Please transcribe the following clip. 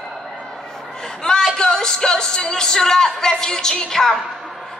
My ghost goes to Nuseirat refugee camp.